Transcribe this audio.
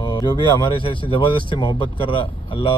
जो भी हमारे से ऐसे ज़बरदस्ती मोहब्बत कर रहा, अल्लाह।